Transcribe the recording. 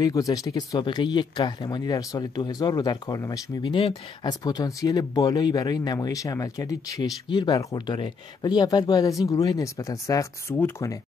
گذشته که سابقه یک قهرمانی در سال 2000 رو در کارنامش می‌بینه، از پتانسیل بالایی برای نمایش عملکردی چشمگیر برخورداره، ولی اول باید از این گروه نسبتا سخت صعود کنه.